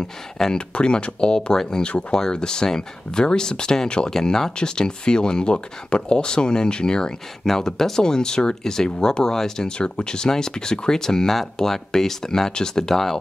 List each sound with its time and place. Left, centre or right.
0.0 s speech: left
0.7 s speech: left
7.4 s speech: centre
9.7 s speech: left
11.9 s speech: centre